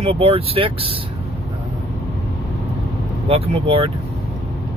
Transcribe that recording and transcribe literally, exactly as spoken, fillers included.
Aboard, Sticks. Uh, welcome aboard.